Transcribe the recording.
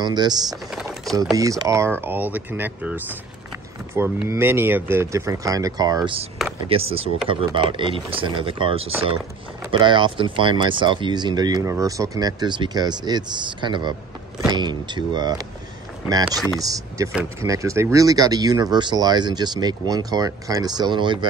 This. So these are all the connectors for many of the different kind of cars. I guess this will cover about 80% of the cars or so. But I often find myself using the universal connectors because it's kind of a pain to match these different connectors. They really got to universalize and just make one kind of solenoid.